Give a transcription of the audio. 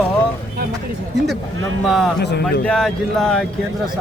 ನಮ್ಮ ಮಂಡ್ಯ ಜಿಲ್ಲಾ ಕೇಂದ್ರ.